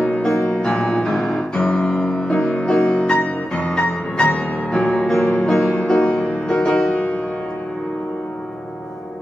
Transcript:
(no speech)